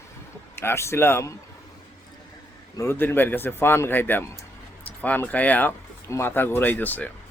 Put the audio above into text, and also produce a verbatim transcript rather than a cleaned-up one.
আসছিলাম নুরুদ্দিন ভাইয়ের কাছে ফান খাইতাম, ফান খাইয়া মাথা ঘুরাইতেছে।